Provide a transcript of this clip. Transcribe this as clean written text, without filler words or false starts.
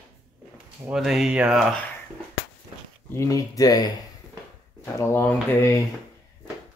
What a unique day. Had a long day.